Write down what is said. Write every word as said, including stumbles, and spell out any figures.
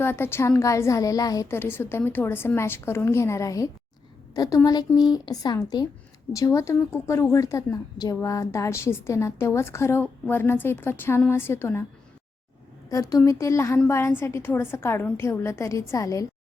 आता छान गाळ झालेला आहे, तरीसुद्धा मी थोडंसं मॅश करून घेणार आहे. तर तुम्हाला एक मी सांगते, जेव्हा तुम्ही कुकर उघडतात ना, जेव्हा डाळ शिजते ना, तेव्हाच खरं वरणाचा इतका छान वास येतो ना, तर तुम्ही ते लहान बाळांसाठी थोडंसं काढून ठेवलं तरी चालेल.